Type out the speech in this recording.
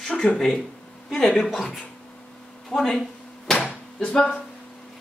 Şu köpeği birebir kurt. O ne? İspat.